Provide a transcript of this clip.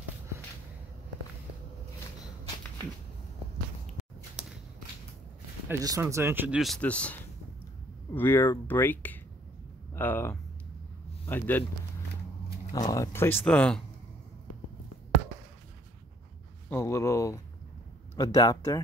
I just wanted to introduce this rear brake. I did. I placed a little adapter.